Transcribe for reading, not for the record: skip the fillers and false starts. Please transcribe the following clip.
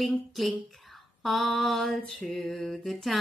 Clink, clink, all through the town.